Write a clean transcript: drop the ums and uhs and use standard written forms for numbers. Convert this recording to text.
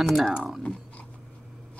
Unknown.